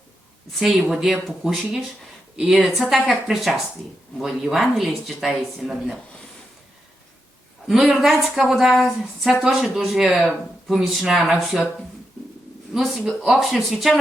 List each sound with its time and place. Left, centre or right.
0.6 s speech: centre
7.7 s speech: centre
12.7 s speech: centre